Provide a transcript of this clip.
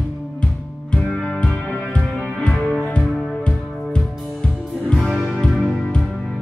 (no speech)